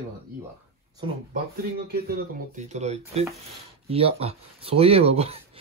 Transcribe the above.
いいわ。そのバッテリーが携帯だと思っていただいて、いや、あ、そういえばこれ、